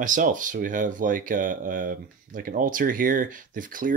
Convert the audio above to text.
Myself. So we have like an altar here. They've cleared.